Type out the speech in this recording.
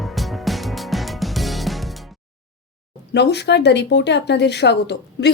নমস্কার, দ্য রিপোর্টে আপনাদের স্বাগত।